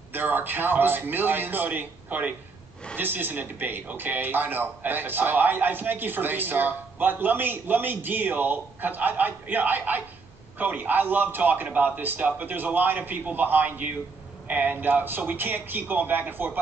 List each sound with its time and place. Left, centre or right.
0.1 s speech: right